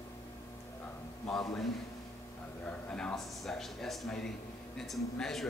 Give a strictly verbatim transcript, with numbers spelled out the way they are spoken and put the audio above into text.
um, modeling. Uh, their analysis is actually estimating, and it's a measure.